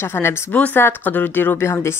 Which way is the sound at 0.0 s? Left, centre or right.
Left.